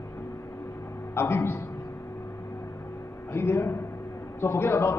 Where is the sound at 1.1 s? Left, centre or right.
Left.